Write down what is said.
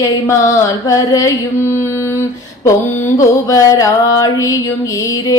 மால்வரையும் பொங்குவராழியும்.